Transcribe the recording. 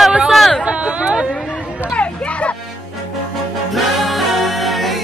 What's up?